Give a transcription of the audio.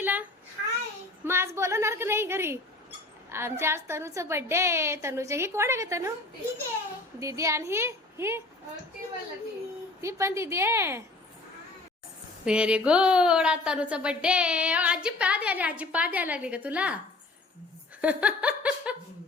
मग आज बोलवणार का नाही घरी? आमच्या आज तनूचं बर्थडे. तनूच्या ही कोण आहे का तनू? दीदी. आणि ही ही ती पण दीदी आहे. Very good. आज तनूचा बर्थडे. आजी पा द्यायला, आजी पा द्यायला लागली का तुला?